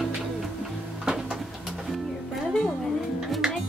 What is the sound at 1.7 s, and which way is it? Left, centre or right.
Music, centre.